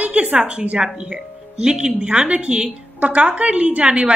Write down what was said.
के साथ ली जाती है। लेकिन ध्यान रखिए, पकाकर ली जाने वाली।